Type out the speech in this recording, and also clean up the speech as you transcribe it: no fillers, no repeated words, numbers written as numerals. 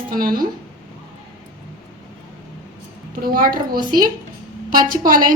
ఇప్పుడు వాటర్ పోసి పచ్చి పాలైన.